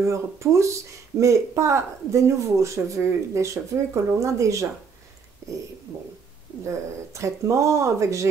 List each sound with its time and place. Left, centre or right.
0.0 s speech: right
6.6 s speech: right